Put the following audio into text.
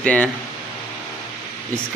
हैं। इसका।